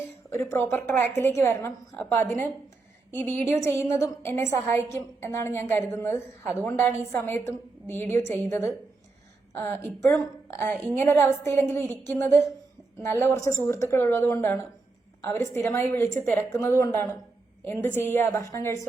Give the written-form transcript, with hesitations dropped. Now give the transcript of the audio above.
ഒരു പ്രോപ്പർ ട്രാക്കിലേക്ക് വരണം. അപ്പം അതിന് ഈ വീഡിയോ ചെയ്യുന്നതും എന്നെ സഹായിക്കും എന്നാണ് ഞാൻ കരുതുന്നത്. അതുകൊണ്ടാണ് ഈ സമയത്തും വീഡിയോ ചെയ്തത്. ഇപ്പോഴും ഇങ്ങനൊരവസ്ഥയിലെങ്കിലും ഇരിക്കുന്നത് നല്ല കുറച്ച് സുഹൃത്തുക്കളുള്ളത് കൊണ്ടാണ്. അവർ സ്ഥിരമായി വിളിച്ച് തിരക്കുന്നത് കൊണ്ടാണ്. എന്ത് ചെയ്യുക, ഭക്ഷണം കഴിച്ചോ.